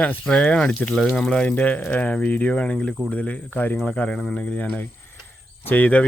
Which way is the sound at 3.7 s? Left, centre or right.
Centre.